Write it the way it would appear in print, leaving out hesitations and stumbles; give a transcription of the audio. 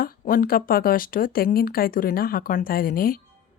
1 cup ಆಗೋಷ್ಟು ತೆಂಗಿನಕಾಯಿ ತುರಿನ ಹಾಕ್ಕೊಳ್ತಾ ಇದ್ದೀನಿ.